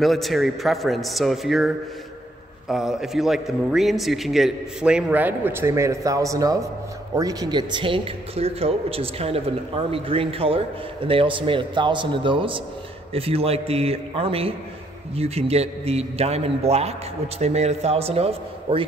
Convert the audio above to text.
Military preference. So if you like the Marines, you can get Flame Red, which they made 1,000 of, or you can get Tank Clearcoat, which is kind of an army green color, and they also made 1,000 of those. If you like the Army, you can get the Diamond Black, which they made 1,000 of, or you